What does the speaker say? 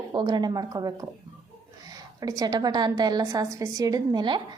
ಒಗ್ಗರಣೆ ಮಾಡ್ಕೋಬೇಕು. ನೋಡಿ, ಚಟಪಟ ಅಂತ ಎಲ್ಲ ಸಾಸಿವೆ ಸಿಡಿದ ಮೇಲೆ.